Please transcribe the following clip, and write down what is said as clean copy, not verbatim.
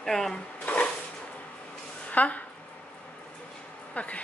Huh? Okay.